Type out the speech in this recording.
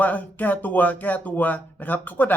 แก้ตัวแก้ตัวนะครับเขาก็ด่า